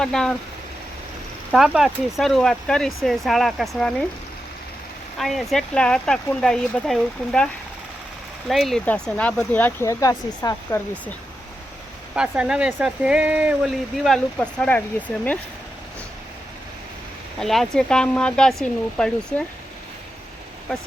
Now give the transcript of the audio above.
ધાબાથી શરૂઆત કરી છે ઝાડા કસવાની. અહીંયા જેટલા હતા કુંડા એ બધા કુંડા લઈ લીધા છે ને આ બધી આખી અગાસી સાફ કરવી છે. પાછા નવેસરથી ઓલી દિવાલ ઉપર ચડાવીએ છીએ અમે. એટલે આજે કામ અગાસીનું ઉપાડ્યું છે. પછી.